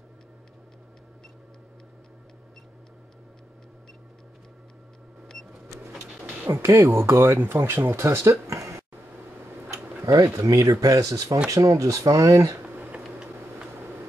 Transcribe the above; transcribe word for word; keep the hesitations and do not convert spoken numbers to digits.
Okay, we'll go ahead and functional test it. All right, the meter passes functional just fine.